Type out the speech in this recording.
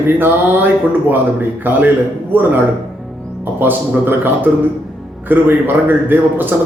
வீணாய் கொண்டு போகாதபடி காலையில ஒவ்வொரு நாளும் அப்பா சமூகத்துல காத்திருந்து கிருபை வரங்கள் தேவ பிரசன்ன.